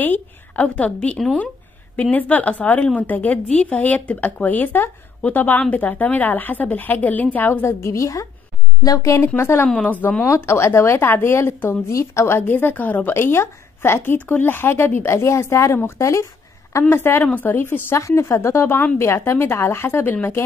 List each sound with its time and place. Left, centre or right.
0.0 s a woman's voice: left
7.6 s a woman's voice: left
9.8 s speech: left
10.2 s a woman's voice: left